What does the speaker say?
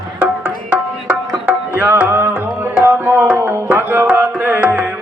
યા ઓમ નમો ભગવતે.